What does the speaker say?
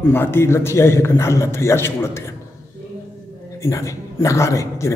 مادی لتھی آئی، ہک نر لتھے، عرشوں لتھے۔ انہاں دے نغارے جیڑھے۔